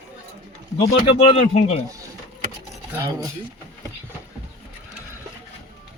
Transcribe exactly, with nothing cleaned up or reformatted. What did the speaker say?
গোপালকে বলে দেন ফোন করে।